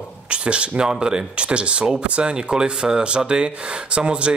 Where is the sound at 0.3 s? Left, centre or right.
Right.